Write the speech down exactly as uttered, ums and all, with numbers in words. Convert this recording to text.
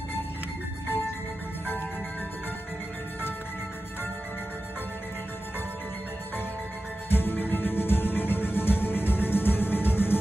(no speech)